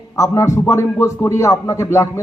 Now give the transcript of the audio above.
আপনার super impose করিয়ে আপনাকে ব্ল্যাকমেল।